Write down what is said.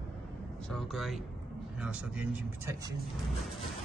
It's all great. And also the engine protection.